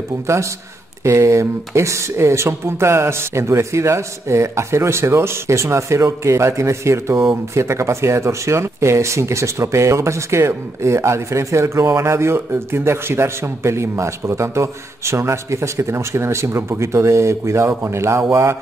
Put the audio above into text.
Puntas. Son puntas endurecidas, acero S2, es un acero que tiene cierta capacidad de torsión sin que se estropee. Lo que pasa es que, a diferencia del cromo vanadio, tiende a oxidarse un pelín más, por lo tanto son unas piezas que tenemos que tener siempre un poquito de cuidado con el agua.